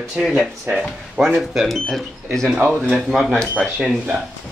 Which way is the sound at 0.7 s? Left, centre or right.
Right.